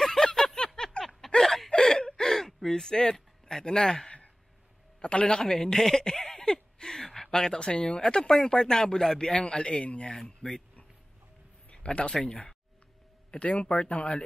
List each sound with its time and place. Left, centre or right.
0.0 s a sound: centre
1.0 s a sound: left
1.7 s gasp: centre
2.7 s a man's voice: centre
11.7 s speech: left
13.3 s speech: left